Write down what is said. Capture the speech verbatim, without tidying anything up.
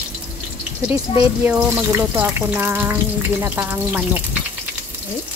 To this video, magluluto ako ng ginataang manok. Okay.